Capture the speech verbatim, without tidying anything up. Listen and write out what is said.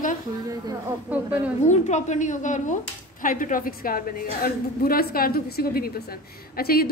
Open. Wound proper नहीं होगा और वो हाइपरट्रॉफिक स्कार बनेगा और बुरा स्कार तो किसी को भी नहीं पसंद। अच्छा, ये।